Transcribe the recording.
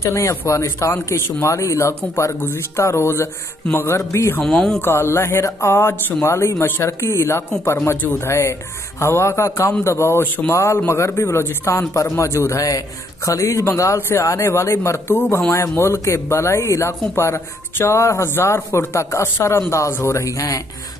चलें अफगानिस्तान के शुमाली इलाकों पर गुज़िश्ता रोज़ मगरबी हवाओं का लहर आज शुमाली मशरकी इलाकों पर मौजूद है। हवा का कम दबाव शुमाल मगरबी बलोचिस्तान पर मौजूद है। खलीज बंगाल से आने वाली मरतूब हवाएं मुल्क के बलाई इलाकों पर 4000 फुट तक असर अंदाज हो रही हैं।